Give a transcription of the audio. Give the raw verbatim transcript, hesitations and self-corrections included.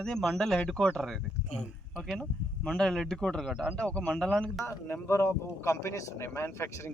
అది mandal head quarter ఇది, ఓకేనా? మండల్ హెడ్ క్వార్టర్ కాబట్టి అంటే ఒక మండలానికి number of companies ఉన్నాయి మ్యానుఫ్యాక్చరింగ్.